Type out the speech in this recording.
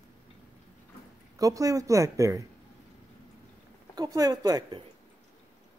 Go play with Blackberry. Go play with Blackberry.